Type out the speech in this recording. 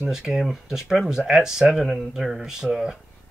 In this game. The spread was at 7, and there's